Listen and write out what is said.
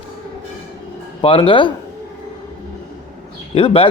பாருங்கள், இது பேக்.